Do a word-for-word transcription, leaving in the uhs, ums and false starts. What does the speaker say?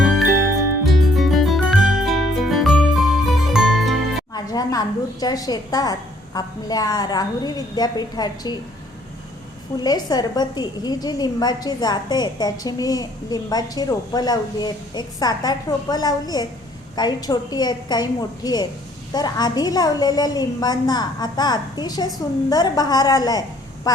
माझ्या नांदूरच्या शेतात आपल्या राहुरी विद्यापीठाची फुले सरबती ही जी लिंबाची जात आहे त्याची मी लिंबाची रोपं लावली आहेत. एक सात आठ रोपं लावली आहेत, काही छोटी आहेत, काही मोठी आहेत. तर आधी लावलेल्या लिंबांना आता अतिशय सुंदर बहार आला आहे.